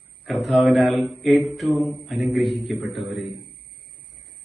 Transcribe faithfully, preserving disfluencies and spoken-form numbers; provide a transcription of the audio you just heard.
കർത്താവിനാൽ ഏറ്റവും അനുഗ്രഹിക്കപ്പെട്ടവരെ.